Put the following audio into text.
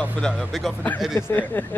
Up for that. Big up for the edits there.